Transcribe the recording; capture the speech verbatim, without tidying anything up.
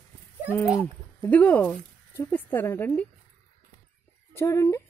ఇదిగో చూపిస్తారా రండి, చూడండి.